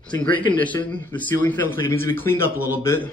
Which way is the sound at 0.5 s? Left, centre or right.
Centre.